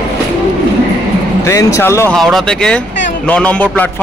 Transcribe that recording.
Train ছাড়লো হাওড়া থেকে 9 নম্বর platform.